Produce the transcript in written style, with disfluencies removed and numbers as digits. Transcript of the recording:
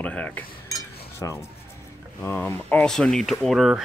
To heck. So, also need to order